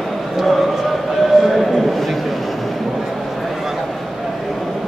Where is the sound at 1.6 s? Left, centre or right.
Centre.